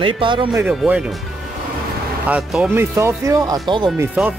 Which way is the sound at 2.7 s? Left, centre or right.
Right.